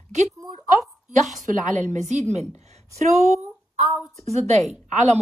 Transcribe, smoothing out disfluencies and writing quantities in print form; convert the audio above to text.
Get more of يحصل على المزيد من. Throughout the day على.